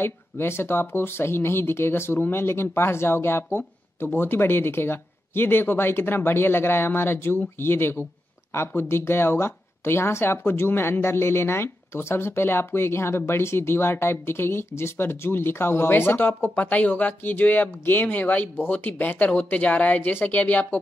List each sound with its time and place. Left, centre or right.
0.0 s speech: left